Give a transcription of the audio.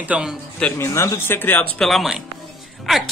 Estão terminando de ser criados pela mãe. Aqui.